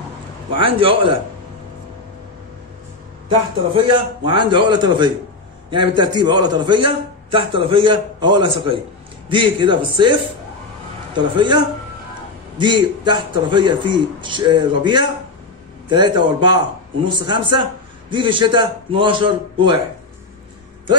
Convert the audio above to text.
وعندي عقله تحت طرفيه، وعندي عقله طرفيه. يعني بالترتيب عقله طرفيه، تحت طرفيه، عقله ساقيه. دي كده في الصيف طرفيه، دي تحت طرفيه في ربيع 3 و4 ونص 5، دي في الشتاء 12 و1.